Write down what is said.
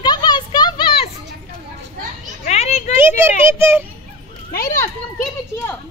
Come fast, come fast. Very good. Keep it, keep it. Naira, come keep it here.